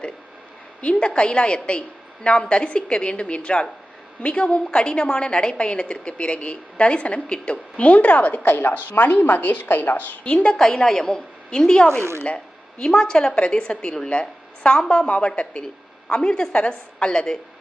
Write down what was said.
இந்த கைலாயத்தை நாம் தரிசிக்க வேண்டும் என்றால் மிகவும் கடினமான நடைப்பயணத்திற்கு பிறகே தரிசனம் கிட்டும். மூன்றாவது கைலாஷ் மணி மகேஷ் கைலாஷ். இந்த கைலாயமும் இந்தியாவில் உள்ள இமாச்சல பிரதேசத்தில் உள்ள சாம்பா மாவட்டத்தில் அமிர்தசரஸ் அல்லது